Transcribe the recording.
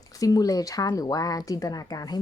Simulation หรือว่าจินตนาการให้